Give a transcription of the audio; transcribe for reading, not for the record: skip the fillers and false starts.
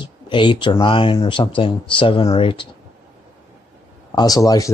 8 or 9 or something, 7 or 8. I also liked